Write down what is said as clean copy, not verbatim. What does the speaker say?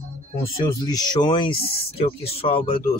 Com seus lixões, que é o que sobra dos